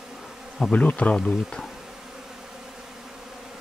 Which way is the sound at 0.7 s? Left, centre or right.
Left.